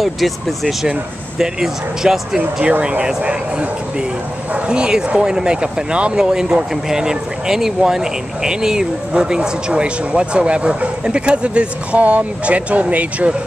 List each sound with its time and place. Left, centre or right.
0.0 s speech: centre
1.4 s speech: centre
6.1 s speech: centre; by 13.4 s right